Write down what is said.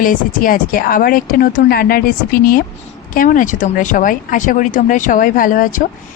এসেছি আজকে আবার একটা নতুন রান্নার রেসিপি নিয়ে। কেমন আছো তোমরা সবাই? আশা করি তোমরা সবাই ভালো আছো।